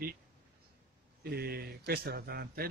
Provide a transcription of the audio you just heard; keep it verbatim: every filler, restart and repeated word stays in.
E questa è la tarantella.